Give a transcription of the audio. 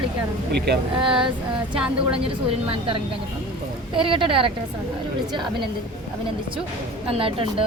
വിളിക്കാറുണ്ട്. ചാന്ത് കുടഞ്ഞൊരു സൂര്യൻ മാനത്ത് ഇറങ്ങി കഴിഞ്ഞപ്പം പേരുകേട്ട ഡയറക്ടേഴ്സാണ്, അവർ വിളിച്ച് അഭിനന്ദിച്ചു, നന്നായിട്ടുണ്ട്.